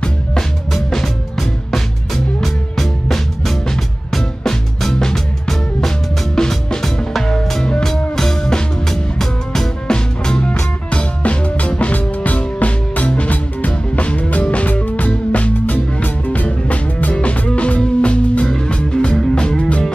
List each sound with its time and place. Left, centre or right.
0.0 s music: left
0.7 s music: centre
9.9 s music: left